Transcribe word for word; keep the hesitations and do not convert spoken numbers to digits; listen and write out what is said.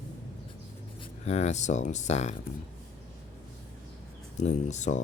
ห้าสองสาม หนึ่งสอง